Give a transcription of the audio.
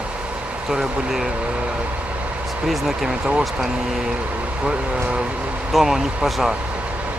Которые были с признаками того, что дома у них пожар.